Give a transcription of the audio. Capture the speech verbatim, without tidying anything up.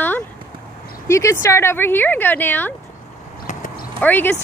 You could start over here and go down. Or you could